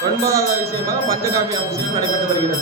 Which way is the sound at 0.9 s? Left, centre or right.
Centre.